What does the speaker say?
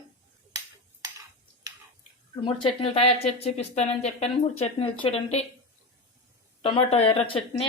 3 చట్నీలు తయారు చేసి చూపిస్తానని చెప్పాను. 3 చట్నీలు చూడండి. టొమాటో ఎర్ర చట్నీ,